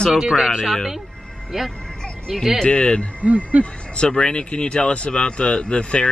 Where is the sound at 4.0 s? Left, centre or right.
Left.